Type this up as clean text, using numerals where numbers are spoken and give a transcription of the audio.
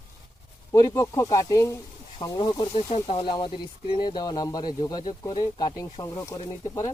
পরিপক্ক কাটিং সংগ্রহ করতে চান, তাহলে আমাদের স্ক্রিনে দেওয়া নাম্বারে যোগাযোগ করে কাটিং সংগ্রহ করে নিতে পারেন।